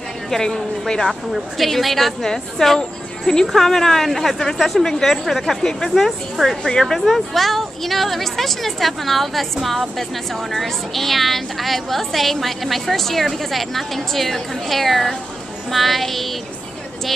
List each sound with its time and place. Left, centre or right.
0.3 s a woman's voice: centre
1.3 s a woman's voice: centre
6.6 s a woman's voice: centre
7.0 s a woman's voice: centre